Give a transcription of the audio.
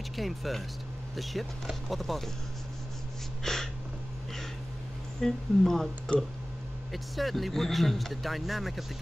Which came first, the ship or the bottle? È matto. It certainly would change the dynamic of the